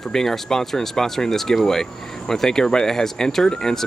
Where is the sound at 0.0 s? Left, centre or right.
Centre.